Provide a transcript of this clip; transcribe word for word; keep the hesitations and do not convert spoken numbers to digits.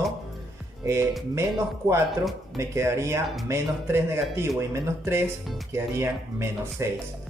Eh, menos cuatro me quedaría menos tres negativo y menos tres nos quedarían menos seis.